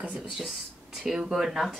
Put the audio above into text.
Because it was just too good not